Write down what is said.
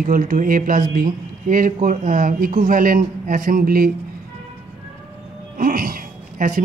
Equal to A plus B. এর equivalent assembly.